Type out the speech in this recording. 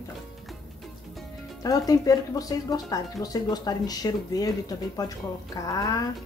Então é o tempero que vocês gostarem. Se vocês gostarem de cheiro verde, também pode colocar.